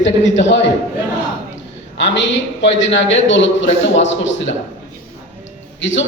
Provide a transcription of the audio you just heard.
এটাকে নিতে হয়। আমি কয়দিন আগে দৌলতপুর একটা ওয়াজ করছিলাম, কিছু।